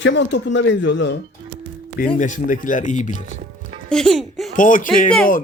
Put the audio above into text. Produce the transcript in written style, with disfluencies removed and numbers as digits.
Pokemon topuna benziyor lan o. Benim yaşımdakiler iyi bilir. Pokemon.